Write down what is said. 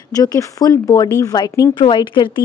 जो कि full body whitening provide करती।